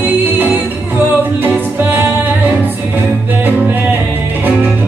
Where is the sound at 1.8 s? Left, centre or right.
Right.